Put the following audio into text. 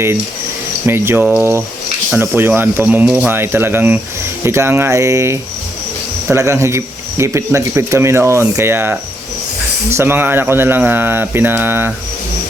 Medyo ano po yung aming pamumuhay, talagang ika nga eh talagang gipit na gipit kami noon. Kaya sa mga anak ko na lang.